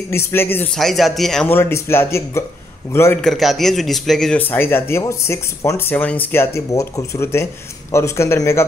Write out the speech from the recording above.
Display की जो size आती है एमोलेड डिस्प्ले आती है, ग्लोइड करके आती है। जो डिस्प्ले की जो साइज आती है वो 6.7 इंच की आती है, बहुत खूबसूरत है। और उसके अंदर मेगा